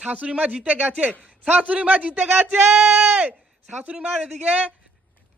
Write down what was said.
শাশুড়ি মা জিতে গেছে, শাশুড়ি মা জিতে গেছে। শাশুড়ি মার এদিকে।